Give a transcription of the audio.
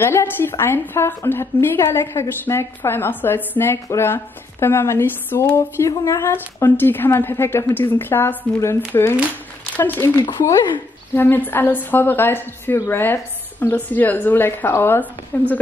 Relativ einfach und hat mega lecker geschmeckt, vor allem auch so als Snack oder wenn man mal nicht so viel Hunger hat. Und die kann man perfekt auch mit diesen Glasnudeln füllen. Fand ich irgendwie cool. Wir haben jetzt alles vorbereitet für Wraps und das sieht ja so lecker aus. Wir haben sogar